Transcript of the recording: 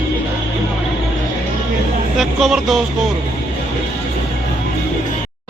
1 over 2 score.